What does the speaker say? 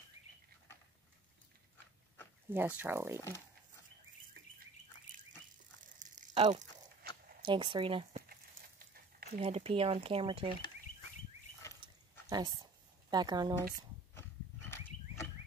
He has trouble eating. Oh, thanks, Serena. You had to pee on camera too. Nice background noise.